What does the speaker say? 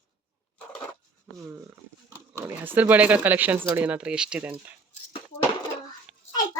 ನೋಡಿ, ಹಸಿರು ಬಳೆಗಳ ಕಲೆಕ್ಷನ್ಸ್ ನೋಡಿ ನನ್ನ ಹತ್ರ ಎಷ್ಟಿದೆ ಅಂತ.